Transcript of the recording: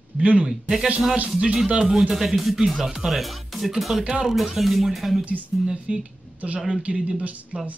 Bleu nuit. إذا كاش نهار شفت زوج يضربوا وانت تاكل في البيتزا في الطريق، تركب في الكار ولا تخلي مول الحانوت يستنى فيك ترجع له الكريدي باش تطلع؟